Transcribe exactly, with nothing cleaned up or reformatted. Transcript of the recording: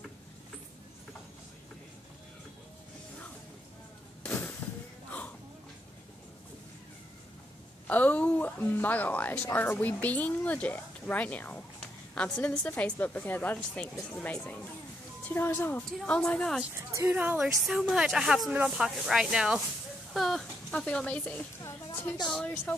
Oh my gosh, are we being legit right now? I'm sending this to Facebook because I just think this is amazing. two dollars off. Oh my gosh, two dollars, so much. I have some in my pocket right now. Oh, I feel amazing. two dollars.